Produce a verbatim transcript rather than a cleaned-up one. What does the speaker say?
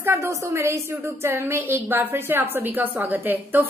नमस्कार दोस्तों, मेरे इस यूट्यूब चैनल में एक बार फिर से आप सभी का स्वागत है। तो।